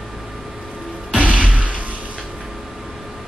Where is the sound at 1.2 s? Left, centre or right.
Right.